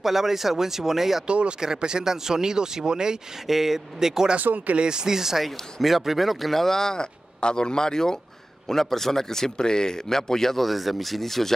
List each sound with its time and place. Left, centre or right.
0.0 s speech: centre
1.2 s speech: right
1.6 s speech: centre
3.4 s speech: centre
5.4 s a man's voice: centre